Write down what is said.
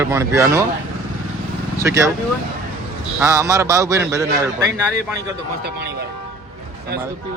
પાણી પીવાનું. શું કેવું? હા, અમારા બાબુભાઈ ને બધા નારિયેળ પાણી. નારિયેળ પાણી કરતો, મસ્ત પાણી વાળું. તમારે?